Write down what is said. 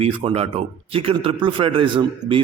Beef കൊണ്ടാട്ടവും. Chicken triple fried റൈസും beef.